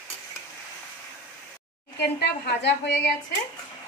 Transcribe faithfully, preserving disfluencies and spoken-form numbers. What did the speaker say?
চিকেনটা ভাজা হয়ে গেছে।